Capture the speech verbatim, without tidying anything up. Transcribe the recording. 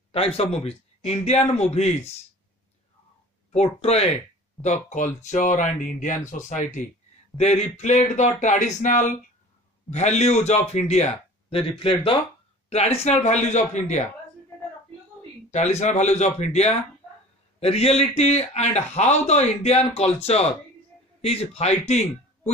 Types of movies. Indian movies portray the culture and Indian society. They reflect the traditional values of India. They reflect the traditional values of India. Traditional values of India, reality and how the Indian culture is fighting.